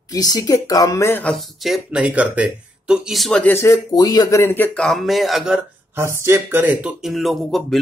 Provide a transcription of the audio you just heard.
किसी के काम में हस्तक्षेप नहीं करते। तो इस वजह से कोई अगर इनके काम में अगर हस्तक्षेप करे तो इन लोगों को।